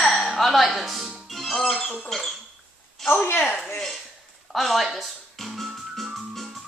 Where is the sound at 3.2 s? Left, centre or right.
Left.